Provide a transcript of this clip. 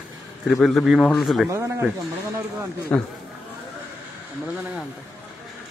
തിരുപ്പതിയിലത്തെ ഭീമ ഹോട്ടൽസില്ലേ? നമ്മളെ തന്നെ കാണട്ടെ.